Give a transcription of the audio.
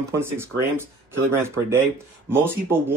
1.6 kilograms per day. Most people